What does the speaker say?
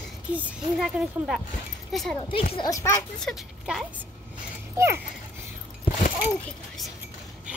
He's not gonna come back. This I don't think so. Practice, guys. Yeah. Okay, guys.